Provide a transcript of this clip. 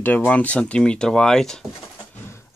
The 1 centimeter wide.